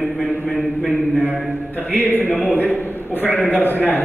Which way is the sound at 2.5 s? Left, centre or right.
Left.